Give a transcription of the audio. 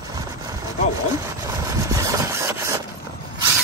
Oh, go on.